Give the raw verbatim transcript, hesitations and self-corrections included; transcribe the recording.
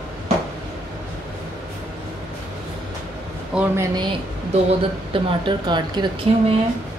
और मैंने दो अदद टमाटर काट के रखे हुए हैं।